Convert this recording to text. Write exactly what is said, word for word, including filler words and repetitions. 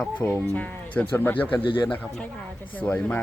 ครับผม ใช่ เชิญชวนมาเที่ยวกันเยอะๆนะครับ ใช่ค่ะเชิญชวน สวยมาก